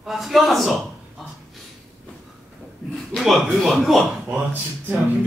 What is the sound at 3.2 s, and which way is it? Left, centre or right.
Speech, centre.